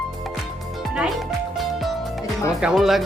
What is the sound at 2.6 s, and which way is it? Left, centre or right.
Speech, centre.